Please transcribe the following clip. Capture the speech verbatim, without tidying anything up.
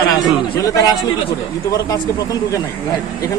নইলে তারা আসলো কি করে? ইউটিউবার তো আজকে প্রথম ঢুকে নাই এখানে।